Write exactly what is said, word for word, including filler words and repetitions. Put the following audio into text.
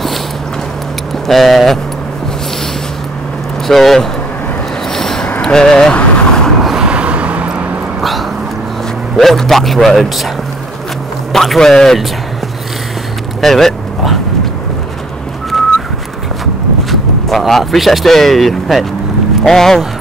Uh, so, uh, walk backwards, backwards. Anyway, like that, three sixty, right, all.